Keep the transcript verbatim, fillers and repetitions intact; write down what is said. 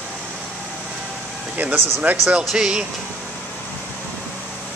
Again, this is an X L T.